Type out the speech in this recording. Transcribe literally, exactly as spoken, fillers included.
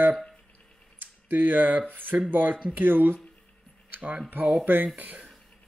Det er fem volt, den giver ud. Og en powerbank.